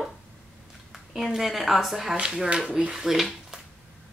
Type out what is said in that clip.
And then it also has your weekly.